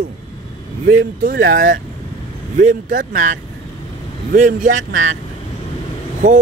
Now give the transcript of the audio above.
Viêm túi lệ, viêm kết mạc, viêm giác mạc, khô.